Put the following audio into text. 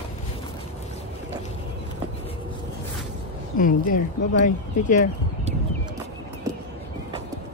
There. Bye-bye. Take care.